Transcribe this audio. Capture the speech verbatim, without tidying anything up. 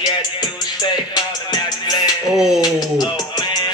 Oh.